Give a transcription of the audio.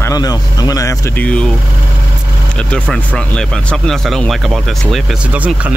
I don't know. I'm gonna have to do a different front lip. And something else I don't like about this lip is it doesn't connect.